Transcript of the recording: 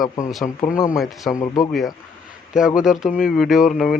आपण संपूर्ण माहिती समोर बघूया. त्या अगोदर तुम्ही व्हिडिओवर नवीन.